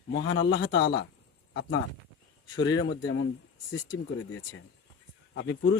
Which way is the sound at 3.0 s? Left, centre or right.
Left.